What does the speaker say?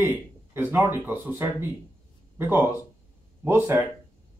A is not equal to set B because both set